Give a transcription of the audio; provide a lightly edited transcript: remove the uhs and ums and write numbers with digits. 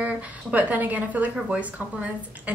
But then again, I feel like her voice complements